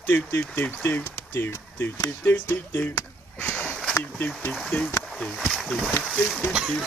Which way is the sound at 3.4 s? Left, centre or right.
Left.